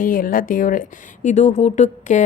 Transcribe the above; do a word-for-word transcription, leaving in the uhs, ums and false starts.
ಎಲ್ಲ ದೇವರೇ. ಇದು ಊಟಕ್ಕೆ.